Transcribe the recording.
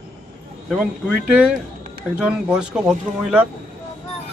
এবং টুইটে একজন বয়স্ক ভদ্রমহিলার।